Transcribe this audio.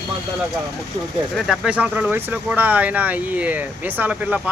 తాలూకా ముఖ్య ఉద్దేశం. 70 సంవత్సరాల వయసులో కూడా ఆయన ఈ మీసాల పిల్ల.